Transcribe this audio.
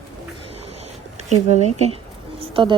Такий великий.